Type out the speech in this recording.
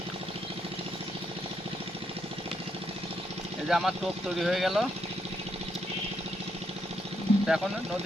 এই যে আমার টোপ তৈরি হয়ে গেল। এখন নদী।